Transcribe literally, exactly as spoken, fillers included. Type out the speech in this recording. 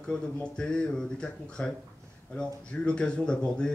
Code augmenté, euh, des cas concrets. Alors, j'ai eu l'occasion d'aborder